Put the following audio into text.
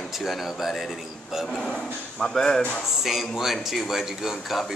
Too, I know about editing, bub. My bad. Same one too. Why'd you go and copy?